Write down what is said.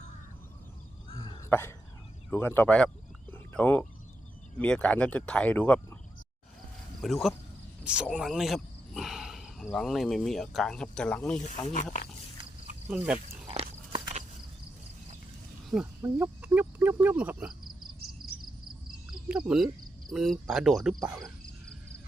ไป ดูกันต่อไปครับ เดี๋ยว มีอาการจะถ่ายให้ดูครับ มาดูครับ สองหลังนี่ครับ หลังนี่ไม่มีอาการครับ แต่หลังนี้ครับหลังนี้ครับ มันแบบ มันยบยบยบยบนะครับนะ ยบเหมือนมันปลาโดดหรือเปล่านะ